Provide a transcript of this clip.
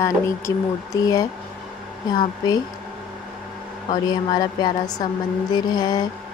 रानी की मूर्ति है यहाँ पे। और ये हमारा प्यारा सा मंदिर है।